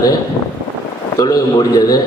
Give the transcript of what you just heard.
தொழுகை முடிஞ்சது.